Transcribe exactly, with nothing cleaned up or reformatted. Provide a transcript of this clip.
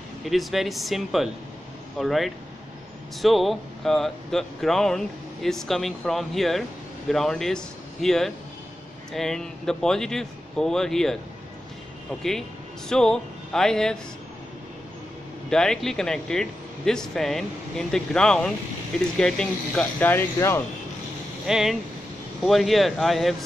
It is very simple. All right, so uh, the ground is coming from here, ground is here, and the positive over here. Okay, so I have directly connected this fan in the ground. It is getting direct ground, and over here I have